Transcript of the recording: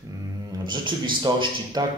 W rzeczywistości tak.